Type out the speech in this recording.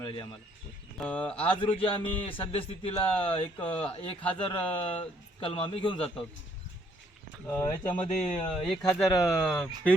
मिळाली आम्हाला. आज रोजी आम्ही सद्यस्थितीला 1000 कलम आम्ही घेऊन जात आहोत. याच्यामध्ये 1000 पेरू.